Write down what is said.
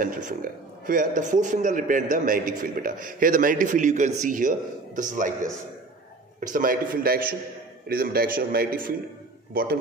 Central finger, where the forefinger represents the magnetic field beta. Here the magnetic field you can see here, this is like this. It's the magnetic field direction. It is the direction of magnetic field. Bottom.